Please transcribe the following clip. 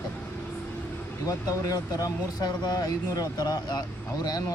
ಇವತ್ತು ಅವ್ರು ಹೇಳ್ತಾರೆ 3500 ಹೇಳ್ತಾರೆ. ಅವ್ರೇನು.